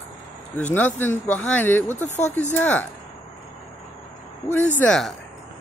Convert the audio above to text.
There's nothing behind it. What the fuck is that? What is that?